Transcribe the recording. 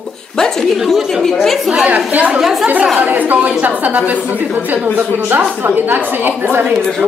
Бачите, люди підписували, а я забрала. Зареєстровані, там все написано згідно чинного законодавства, інакше їх не зареєструють.